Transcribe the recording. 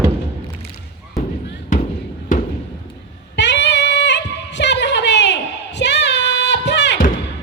Parade সাবধান হবে, সাবধান।